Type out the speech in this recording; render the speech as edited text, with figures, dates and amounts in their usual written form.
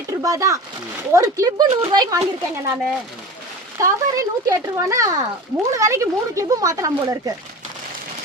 ரூபாய் தான். ஒரு கிளிப்பு 100 ரூபாய்க்கு வாங்கியிருக்கேங்க நானு. கவரு 108 ரூபானா 3 வேளைக்கு 3 கிளிப்பு மாத்தலாம் போல இருக்கு.